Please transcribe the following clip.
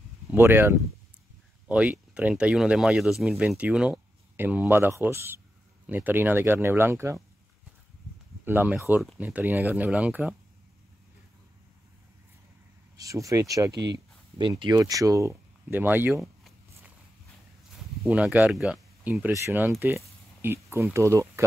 Boreal. Hoy, 31 de mayo de 2021, en Badajoz, nectarina de carne blanca, la mejor nectarina de carne blanca. Su fecha aquí, 28 de mayo. Una carga impresionante y con todo.